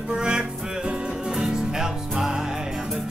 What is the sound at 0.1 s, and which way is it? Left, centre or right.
Music, centre.